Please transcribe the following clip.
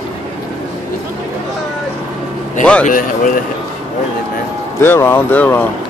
What? Where are they, man? They're around, they're around.